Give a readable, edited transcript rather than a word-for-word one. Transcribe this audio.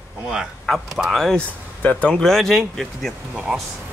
Vamos lá. Rapaz, tá tão grande, hein? E aqui dentro, nossa.